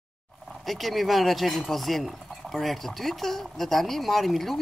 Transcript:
E kemi vënë reçelin po zien për herë të dytë dhe tani marrim një lugë.